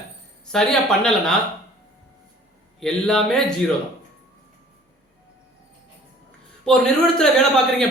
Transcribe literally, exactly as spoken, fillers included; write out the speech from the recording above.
சரியா பண்ணலைன்னா எல்லாமே ஜீரோ தான். இப்போ ஒரு நிறுவனத்தில் வேலை பார்க்குறீங்க.